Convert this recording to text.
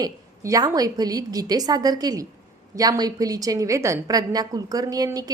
या मैफलीत गीते सादर केली. या मैफलीचे निवेदन प्रज्ञा कुलकर्णी यांनी केले.